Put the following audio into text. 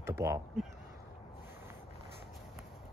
The ball.